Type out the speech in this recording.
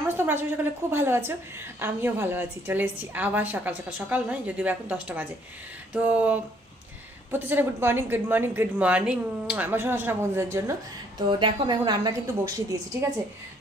তোমরা আশা করি সকালে খুব ভালো আছো, আমিও ভালো আছি। চলে এসেছি আবার সকাল সকাল, সকাল নয় যদিও এখন 10টা বাজে। তো প্রত্যেকজনে good morning, good morning, good morning আমার সোনা সোনা বন্ধুদের জন্য। তো দেখো আমি এখন রান্না কিন্তু বসিয়ে দিয়েছি, ঠিক আছে।